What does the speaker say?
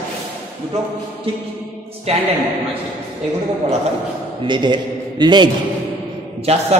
দুটো ঠিক স্ট্যান্ডের মতন আছে, এগুলোকে বলা হয় লেদের লেগ, যার।